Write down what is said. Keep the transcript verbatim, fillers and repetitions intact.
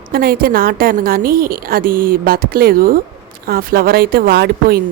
అయితే నాటాను కానీ అది బతకలేదు, ఆ ఫ్లవర్ అయితే వాడిపోయింది.